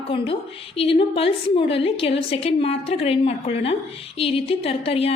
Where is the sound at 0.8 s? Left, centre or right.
Left.